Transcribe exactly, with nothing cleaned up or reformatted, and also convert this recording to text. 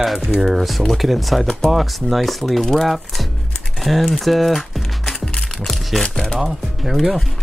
Have here. So looking inside the box, nicely wrapped, and uh, let's yank that off. There we go.